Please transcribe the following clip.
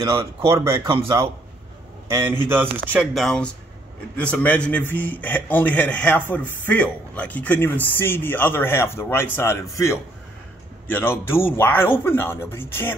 The quarterback comes out and he does his check downs. Just imagine if he only had half of the field. Like he couldn't even see the other half, the right side of the field. Dude wide open down there, but he can't.